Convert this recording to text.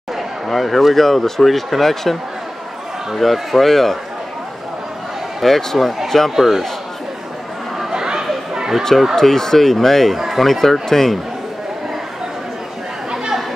All right, here we go, the Swedish Connection. We got Freya. Excellent jumpers. HOTC, May 2013.